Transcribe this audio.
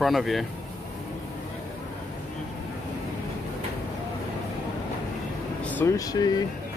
Front of you. Sushi.